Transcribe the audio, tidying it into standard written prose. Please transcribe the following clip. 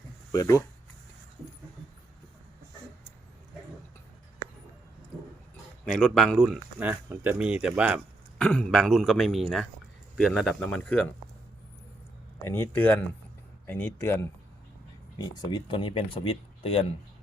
เปิดดู ในรถบางรุ่นนะ มันจะมีแต่ว่า บางรุ่นก็ไม่มีนะ เตือนระดับน้ำมันเครื่อง อันนี้เตือน อันนี้เตือน นี่สวิตช์ตัวนี้เป็นสวิตช์เตือน